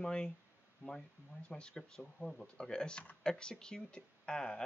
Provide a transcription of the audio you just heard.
My script so horrible? Okay, execute as.